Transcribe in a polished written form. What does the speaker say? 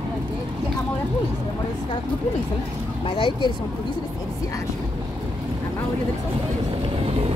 Porque a maioria é polícia, a maioria desses caras é tudo polícia, né? Mas aí que eles são polícia, eles se acham, né? A maioria deles são polícia.